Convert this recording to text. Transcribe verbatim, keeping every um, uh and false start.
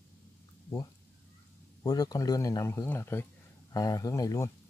Ủa? Ủa rồi con lươn này nằm hướng nào thôi? À, hướng này luôn.